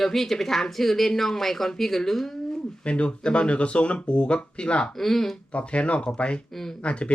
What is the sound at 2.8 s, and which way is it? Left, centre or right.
Speech, left.